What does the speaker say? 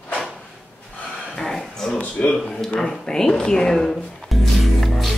All right. That looks good up in here, girl. Thank you.